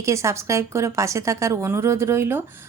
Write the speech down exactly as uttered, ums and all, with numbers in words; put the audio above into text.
Subscribe করে পাশে থাকার অনুরোধ রইল।